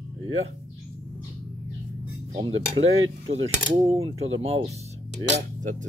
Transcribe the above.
Yeah. From the plate to the spoon to the mouth. Yeah, that